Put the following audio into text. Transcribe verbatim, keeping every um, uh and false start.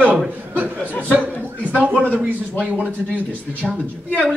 But, so, is that one of the reasons why you wanted to do this, the challenge of it? Yeah, well,